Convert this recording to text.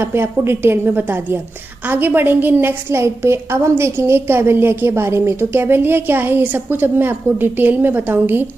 यहाँ पे आपको डिटेल में बता दिया। आगे बढ़ेंगे नेक्स्ट स्लाइड पे। अब हम देखेंगे कैवल्य के बारे में। तो कैवल्य क्या है ये सब कुछ अब मैं आपको डिटेल में बताऊंगी।